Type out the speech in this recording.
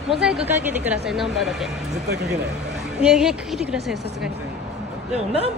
モザイクかけてください、ナンバーだけ。絶対かけない。いやいや、かけてくださいよ、さすがに。でもナン